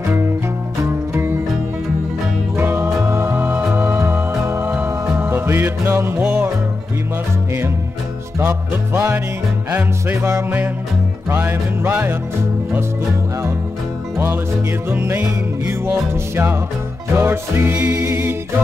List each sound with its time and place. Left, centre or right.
2.5 s music: right
8.4 s music: right
14.1 s music: right